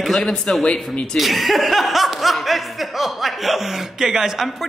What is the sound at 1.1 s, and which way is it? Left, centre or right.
Speech, centre.